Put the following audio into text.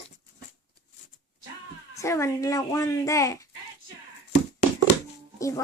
새로 만들려고 하는데 이거.